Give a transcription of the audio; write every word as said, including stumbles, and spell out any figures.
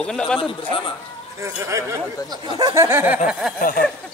Kan tak pantun. Bersama.